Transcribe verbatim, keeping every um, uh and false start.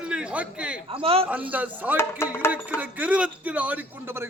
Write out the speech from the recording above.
சாக்கி. ஆமா. அந்த சாக்கி இருக்கிற கருவத்தில் ஆடிக்கொண்டு வருகிறார்.